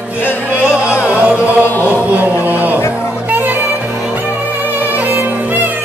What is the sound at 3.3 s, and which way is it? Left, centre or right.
Music, right.